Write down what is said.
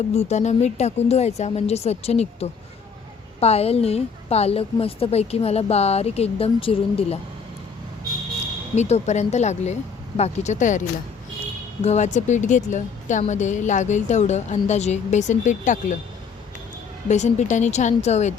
धुताना मीठ टाकून धुवायचा म्हणजे स्वच्छ निघतो. पायलनी पालक मस्तपैकी मला बारीक एकदम चिरून दिला. मी तोपर्यंत लागले बाकीच्या तयारीला. गव्हाचं पीठ घेतलं, त्यामध्ये लागेल तेवढं अंदाजे बेसन पीठ टाकलं. बेसन पिठाने छान चव येते.